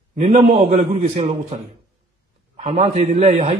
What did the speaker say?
Ninna ma ogola gurigiisa in lagu taliyo. Waxaan maanta idin leeyahay.